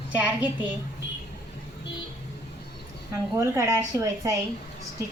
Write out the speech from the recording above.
4 घेते आणि गोल गळा शिवायचा आहे. स्टिच.